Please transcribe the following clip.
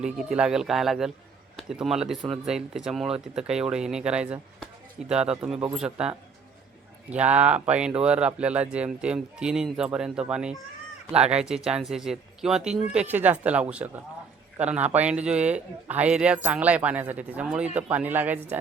किती लागेल, काय लागेल ते तुम्हाला दिसूनच जाईल. त्याच्यामुळं तिथं काही एवढं हे नाही करायचं. इथं आता तुम्ही बघू शकता, ह्या पॉईंटवर आपल्याला जेमतेम 3 इंचापर्यंत पाणी लागायचे चान्सेस आहेत किंवा 3पेक्षा जास्त लागू शकत, कारण हा पॉईंट जो आहे, हा एरिया चांगला आहे पाण्यासाठी. त्याच्यामुळे इथं पाणी लागायचे चान्सेस.